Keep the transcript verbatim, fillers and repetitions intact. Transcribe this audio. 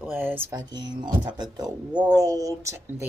Was fucking on top of the world. They